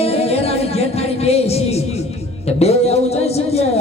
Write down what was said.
દેરાણી જેઠાણી બે સી. તે બે આવું જાય શીખ્યા.